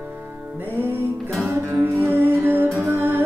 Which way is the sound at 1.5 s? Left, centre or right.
Right.